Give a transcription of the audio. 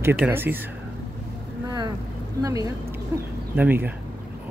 ¿Quién te las hizo? Una amiga. Una amiga.